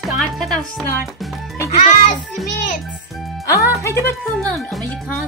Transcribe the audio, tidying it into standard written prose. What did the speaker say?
Arkadaşlar. Hadi bakalım. Simit. Aa, hadi bakalım. Ama yıkan.